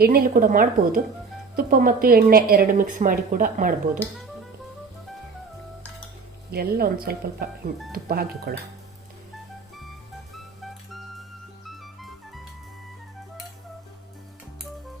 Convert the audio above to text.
ಎಣ್ಣೆಲಿ ಕೂಡ ಮಾಡ್ಬೋದು, ತುಪ್ಪ ಮತ್ತು ಎಣ್ಣೆ ಎರಡು ಮಿಕ್ಸ್ ಮಾಡಿ ಕೂಡ ಮಾಡ್ಬೋದು. ಎಲ್ಲ ಒಂದು ಸ್ವಲ್ಪ ಸ್ವಲ್ಪ ತುಪ್ಪ ಹಾಕಿಕೊಳ್ಳ.